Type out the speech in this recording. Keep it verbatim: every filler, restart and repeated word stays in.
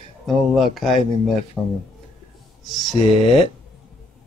No luck hiding that from him. Sit.